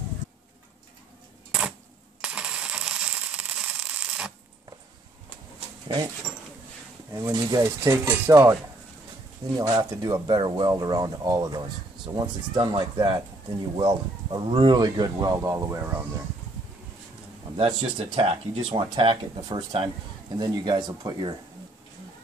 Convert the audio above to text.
Okay, and when you guys take this out, then you'll have to do a better weld around all of those. So once it's done like that, then you weld a really good weld all the way around there. That's just a tack. You just want to tack it the first time, and then you guys will put your